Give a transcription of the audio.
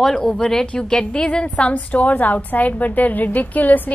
All over it. You get these in some stores outside, but they're ridiculously